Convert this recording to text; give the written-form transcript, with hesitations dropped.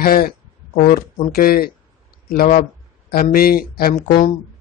है और उनके अलावा MA, MCom।